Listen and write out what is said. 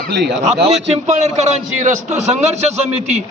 आपली पिंपळनेरकरांची रस्ता संघर्ष समिती.